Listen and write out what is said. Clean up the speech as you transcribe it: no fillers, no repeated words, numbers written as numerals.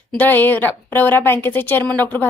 दळे, प्रवरा बँकेचे chairman doctor.